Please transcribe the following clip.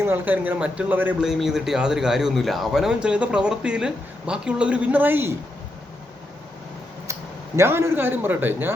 ആൾക്കാർ ഇങ്ങനെ മറ്റുള്ളവരെ ബ്ലെയിം ചെയ്തിട്ട് യാതൊരു കാര്യമൊന്നുമില്ല. അവനവൻ ചെയ്ത പ്രവൃത്തിയിൽ ബാക്കിയുള്ളവർ വിന്നറായി. ഞാനൊരു കാര്യം പറയട്ടെ, ഞാൻ